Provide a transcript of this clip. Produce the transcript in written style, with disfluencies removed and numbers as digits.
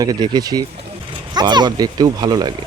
দেখেছি, বারবার দেখতেও ভালো লাগে।